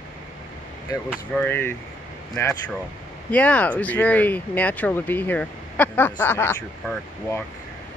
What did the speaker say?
It was very natural. Yeah, it was very natural to be here. In this nature park walk.